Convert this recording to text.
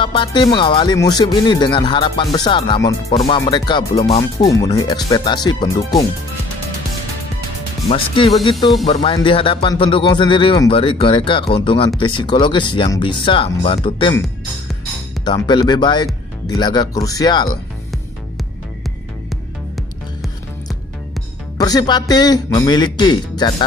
Pati mengawali musim ini dengan harapan besar, namun performa mereka belum mampu memenuhi ekspektasi pendukung. Meski begitu, bermain di hadapan pendukung sendiri memberi mereka keuntungan psikologis yang bisa membantu tim tampil lebih baik di laga krusial. Persipati memiliki catatan